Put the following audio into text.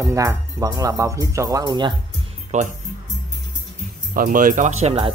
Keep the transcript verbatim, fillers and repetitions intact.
Ngàn vẫn là bao phí cho các bác luôn nha. Rồi. Rồi mời các bác xem lại.